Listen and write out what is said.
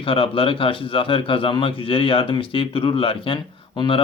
Araplara karşı zafer kazanmak üzere yardım isteyip dururlarken onlara